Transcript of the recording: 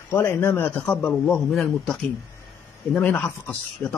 قال إنما يتقبل الله من المتقين. إنما هنا حرف قصر.